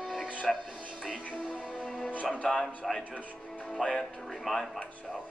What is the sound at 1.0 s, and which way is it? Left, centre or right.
Music, centre.